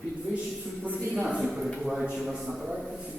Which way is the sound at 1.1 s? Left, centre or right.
Centre.